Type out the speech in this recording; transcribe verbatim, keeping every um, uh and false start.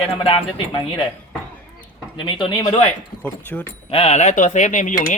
ธรรมดามันจะติดมาอย่างนี้เลย จะมีตัวนี้มาด้วย ครบชุด อ่าแล้วตัว safe นี่มันอยู่อย่างนี้